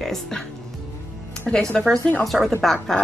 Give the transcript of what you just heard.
Guys. Okay, so the first thing, I'll start with the backpack.